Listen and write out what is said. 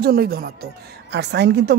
জন্যই ধনাত্মক। আর সাইন কিন্তু।